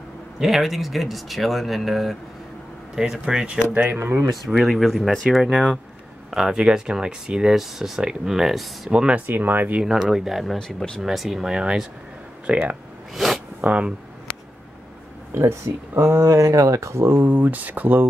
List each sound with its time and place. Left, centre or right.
0.4 s speech: centre
3.0 s speech: centre
3.9 s speech: right
4.3 s speech: centre
8.9 s speech: centre
9.2 s speech: right
9.8 s speech: centre
12.5 s speech: right
13.1 s speech: centre
13.6 s speech: right
15.4 s speech: right